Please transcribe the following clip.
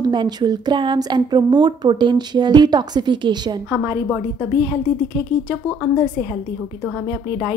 Menstrual cramps and promote potential detoxification. हमारी body तभी healthy दिखेगी जब वो अंदर से हेल्दी होगी, तो हमें अपनी डाइट।